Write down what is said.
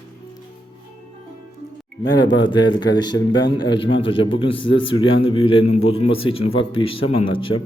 Merhaba değerli kardeşlerim, ben Ercüment Hoca. Bugün size Süryani büyülerinin bozulması için ufak bir işlem anlatacağım.